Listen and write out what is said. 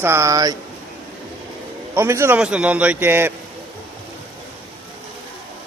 さい。お水飲む人飲んどいて。